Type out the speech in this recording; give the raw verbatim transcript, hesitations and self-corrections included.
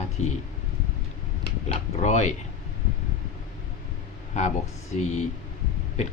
ที่ หลักร้อย ห้าบวกสี่เป็น